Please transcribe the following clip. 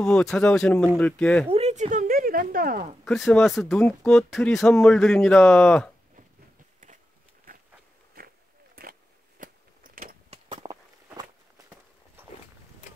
찾아오시는 분들께 우리 지금 내려간다. 크리스마스 눈꽃 트리 선물 드립니다.